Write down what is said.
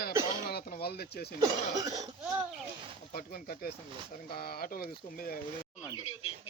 పాములు అతను వాళ్ళు తెచ్చేసిండు, పట్టుకొని కట్టేసింది సార్. ఇంకా ఆటోలో తీసుకొని పోయి వదిలేసామండి.